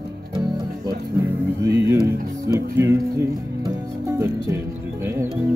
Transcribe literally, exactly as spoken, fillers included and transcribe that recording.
But through the insecurities, the tenderness.